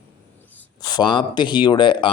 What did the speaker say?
ഫാത്തിഹയുടെ.